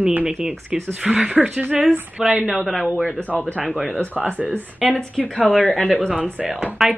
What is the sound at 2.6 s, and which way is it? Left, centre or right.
Speech, centre.